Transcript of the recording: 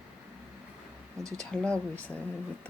아주 잘 나오고 있어요. 이것도.